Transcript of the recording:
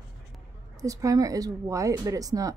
This primer is white, but it's not